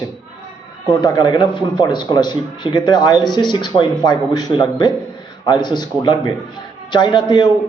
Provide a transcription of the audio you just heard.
কোনো টাকা লাগে না, ফুল ফান্ড স্কলারশিপ। সেক্ষেত্রে আইএলটিএসে 6.5 অবশ্যই লাগবে, আইএলটিএসের স্কোর লাগবে। চাইনাতেও।